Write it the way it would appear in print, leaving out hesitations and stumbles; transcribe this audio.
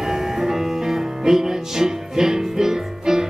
Mean that she can be.